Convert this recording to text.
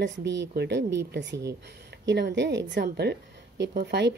Plus b equal to b plus a. இதில் வந்து example, இப்போ 5.